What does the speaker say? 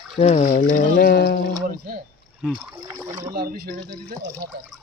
লা লা। হুম। আর বেশি হয়ে যেতে।